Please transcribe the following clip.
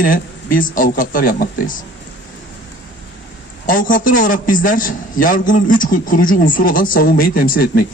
Yine biz avukatlar yapmaktayız. Avukatlar olarak bizler yargının üç kurucu unsuru olan savunmayı temsil etmekteyiz.